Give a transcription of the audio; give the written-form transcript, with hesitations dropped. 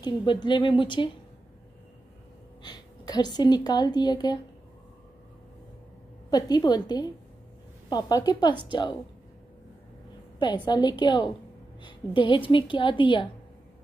लेकिन बदले में मुझे घर से निकाल दिया गया। पति बोलते हैं पापा के पास जाओ, पैसा लेके आओ, दहेज में क्या दिया।